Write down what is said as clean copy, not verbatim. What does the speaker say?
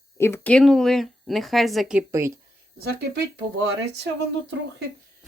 І вкинули, нехай закипить. Закипить, повариться воно трохи.